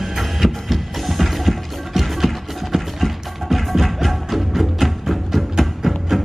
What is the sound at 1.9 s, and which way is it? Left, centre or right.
Music, centre.